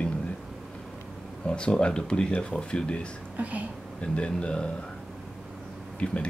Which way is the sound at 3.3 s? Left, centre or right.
Right.